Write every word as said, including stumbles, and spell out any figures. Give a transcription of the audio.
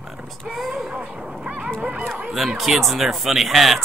Matters. Them kids in their funny hats.